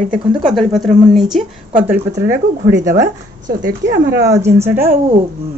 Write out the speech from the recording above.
ଦେଖନ୍ତୁ, କଦଳୀପତ୍ର ମୁଁ ନେଇଛି। କଦଳୀପତ୍ରଟାକୁ ଘୋଡ଼େଇ ଦେବା, ସୋ that କି ଆମର ଜିନିଷଟା ଆଉ।